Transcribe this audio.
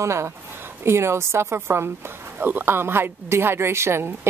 You know, suffer from dehydration.